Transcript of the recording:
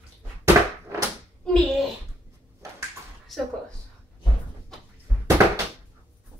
Me. So close.